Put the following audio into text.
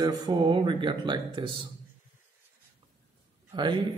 Therefore, we get like this. I